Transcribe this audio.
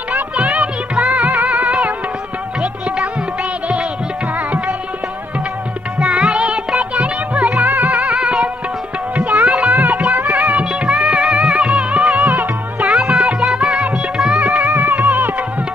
न चैन पायम, एकदम तेरे दी खातिर सारे सजन भुलायम। शाला जवानी मारे, शाला जवानी मारे।